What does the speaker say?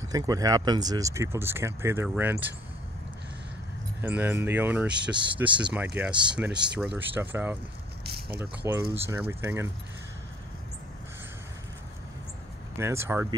I think what happens is people just can't pay their rent, and then the owners just, this is my guess, and they just throw their stuff out, all their clothes and everything, and man, it's hard.